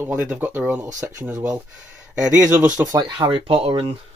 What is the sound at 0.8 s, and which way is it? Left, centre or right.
Speech, right.